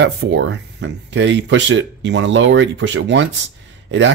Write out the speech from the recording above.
At 4. Okay, you push it, you want to lower it, you push it once. It